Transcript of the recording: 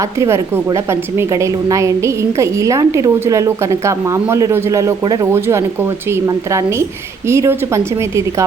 రాత్రి వరకు కూడా పంచమి గడియలు ఉన్నాయండి. ఇంకా ఇలాంటి రోజులలో కనుక మామూలు రోజులలో కూడా రోజు అనుకోవచ్చు ఈ మంత్రాన్ని. ఈ రోజు పంచమి తిథి.